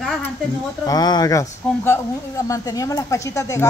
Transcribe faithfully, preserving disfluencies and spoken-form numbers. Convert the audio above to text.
Gas, antes nosotros Ah, gas. Con, manteníamos las pachitas de gas.